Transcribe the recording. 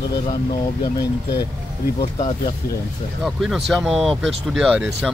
Verranno ovviamente riportati a Firenze. No, qui non siamo per studiare, siamo